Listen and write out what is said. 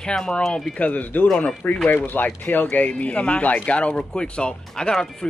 Camera on because this dude on the freeway was like tailgating me and he like got over quick. So I got off the freeway.